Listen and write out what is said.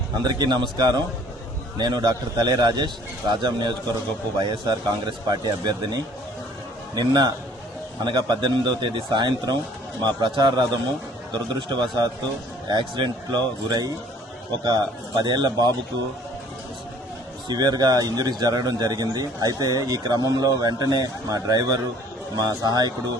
అందరికీ నమస్కారం. నేను డాక్టర్ తలే రాజేష్, రాజాం నియోజకవర్గపు వైఎస్ఆర్ కాంగ్రెస్ పార్టీ అభ్యర్థిని. నిన్న అనగా 18వ తేదీ సాయంత్రం మా ప్రచార రథము దురదృష్టవశాత్తు యాక్సిడెంట్లో గురై ఒక 10 ఏళ్ల బాబుకు సివియర్గా ఇంజురీస్ జరగడం జరిగింది. అయితే ఈ క్రమంలో వెంటనే మా డ్రైవరు, మా సహాయకుడు.